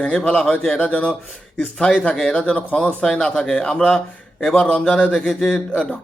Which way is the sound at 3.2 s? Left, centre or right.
Centre.